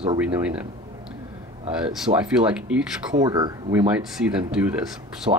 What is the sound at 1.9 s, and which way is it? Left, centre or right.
Speech, centre.